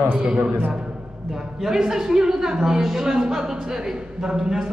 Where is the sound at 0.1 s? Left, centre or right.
Right.